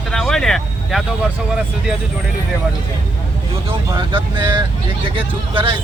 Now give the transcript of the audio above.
ના હોય ને ત્યાં તો વર્ષો વર્ષ સુધી હજુ જોડેલું જ રહેવાનું છે. જો કે હું ભગતને એક જગ્યાએ ચૂપ કરાવીશ.